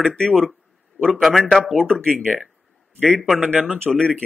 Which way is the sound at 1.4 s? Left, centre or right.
Centre.